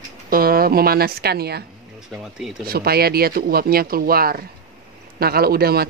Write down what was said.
Memanaskan ya. Kalau sudah mati itu supaya dia tuh uapnya keluar. Nah, kalau udah mati.